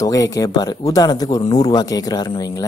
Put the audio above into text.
தொகையை கேட்பார். உதாரணத்துக்கு ஒரு 100 ரூபா கேட்குறாருன்னு வைங்களேன்.